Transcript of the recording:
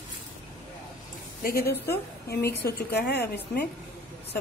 देखिए दोस्तों, ये मिक्स हो चुका है। अब इसमें सब।